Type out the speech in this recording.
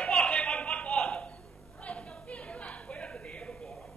What, What? Where the name of?